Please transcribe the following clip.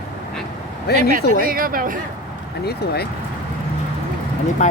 เฮ้ยอันนี้สวย ก็แบบ อันนี้สวย อันนี้ไป